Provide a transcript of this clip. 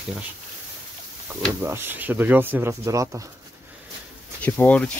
Aż, kurwa, aż się do wiosny wraca do lata. Się położyć.